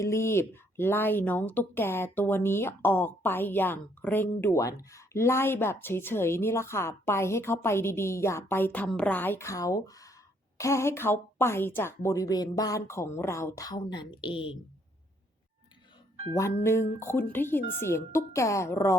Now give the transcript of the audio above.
รีบไล่น้องตุ๊กแกตัวนี้ออกไปอย่างเร่งด่วน ไล่แบบเฉยๆนี่ละค่ะ ไปให้เขาไปดีๆ อย่าไปทำร้ายเขา แค่ให้เขาไปจากบริเวณบ้านของเราเท่านั้นเอง วันหนึ่งคุณได้ยินเสียงตุ๊กแกร้อง